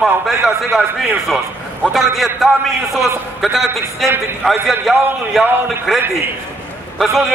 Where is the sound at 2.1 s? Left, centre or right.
Centre.